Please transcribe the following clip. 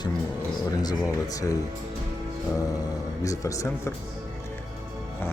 Організували цей visitor center.